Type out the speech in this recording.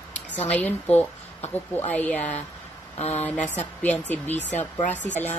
Sa ngayon po, ako po ay nasa fiancé visa process.